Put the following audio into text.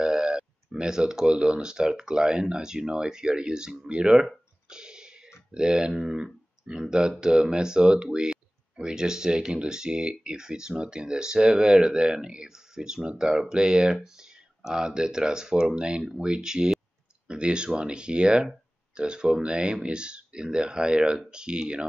a method called onStartClient, as you know, if you are using mirror. Then in that method we just checking to see if it's not in the server, then if it's not our player, add the transform name, which is this one here. Transform name is in the hierarchy, you know.